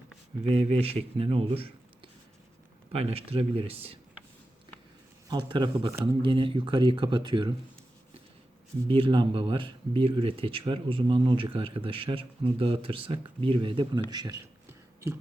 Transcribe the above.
VV şeklinde ne olur? Paylaştırabiliriz. Alt tarafa bakalım. Gene yukarıyı kapatıyorum. Bir lamba var. Bir üreteç var. O zaman ne olacak arkadaşlar? Bunu dağıtırsak 1V de buna düşer. İlk